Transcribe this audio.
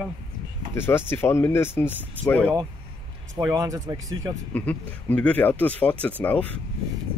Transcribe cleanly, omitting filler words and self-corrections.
Das heißt, Sie fahren mindestens 2 Jahre? 2 Jahre haben sie jetzt mal gesichert. Und mit wie vielen Autos fahrt ihr jetzt rauf?